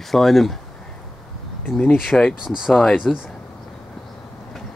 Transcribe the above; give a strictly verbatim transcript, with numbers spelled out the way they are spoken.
You find them in many shapes and sizes.